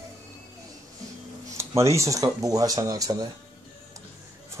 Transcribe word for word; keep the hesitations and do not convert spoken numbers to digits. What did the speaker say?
Marie som ska bo här sen, Alexander.